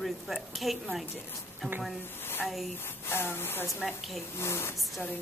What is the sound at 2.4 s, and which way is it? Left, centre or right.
Speech, centre.